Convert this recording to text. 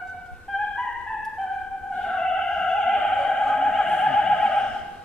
(no speech)